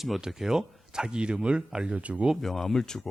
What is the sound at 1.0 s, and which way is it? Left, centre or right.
Speech, right.